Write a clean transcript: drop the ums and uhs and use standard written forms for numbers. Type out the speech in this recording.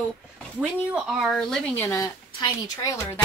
When you are living in a tiny trailer,